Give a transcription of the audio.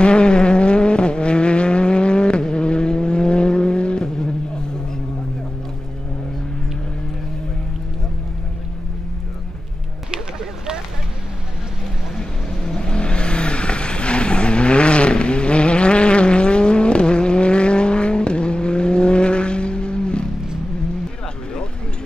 (no speech)